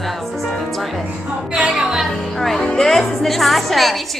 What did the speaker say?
Sister. Love it. I got one. All right, this is Natasha. Maybe too.